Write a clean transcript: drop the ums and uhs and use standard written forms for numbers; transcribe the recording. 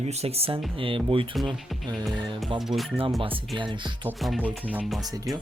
180 boyutundan bahsediyor. Yani şu toplam boyutundan bahsediyor.